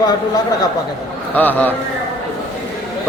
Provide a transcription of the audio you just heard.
હાટું લાકડા કાપવા કહેતા. હા હા.